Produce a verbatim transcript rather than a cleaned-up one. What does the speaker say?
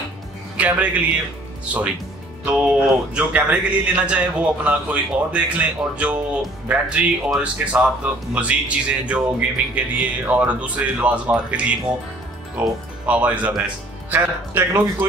कैमरे के लिए, सॉरी, तो जो कैमरे के लिए लेना चाहे वो अपना कोई और देख लें, और जो बैटरी और इसके साथ मज़ीद चीज़ें जो गेमिंग के लिए और दूसरे लवाजमात के लिए हों तो पावा is the best. खैर, टेक्नो की कोई।